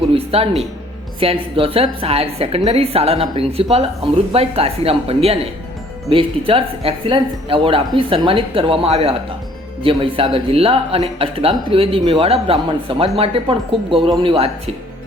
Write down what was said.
વિસ્તારની Saint Joseph's higher secondary શાળાના principal Amrutbhai Kashiram પંડ્યાને best teachers excellence award આપી સન્માનિત કરવામાં આવ્યા હતા, જે મહીસાગર જિલ્લા અને અષ્ટગામ ત્રિવેદી મેવાડા બ્રાહ્મણ સમાજ માટે પણ ખૂબ ગૌરવની વાત છે.